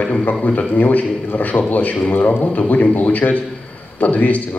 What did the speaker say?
Пойдем в какую-то не очень хорошо оплачиваемую работу, будем получать на 200,